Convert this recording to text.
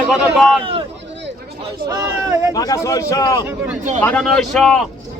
কতক্ষণ? বাঘা 600, বাঘা 900।